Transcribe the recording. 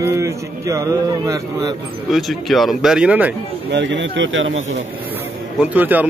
3, 2,5, her türlü. 3, 2,5. Bergina ne? Bergini 4,5 so'rab. Buni 4,5.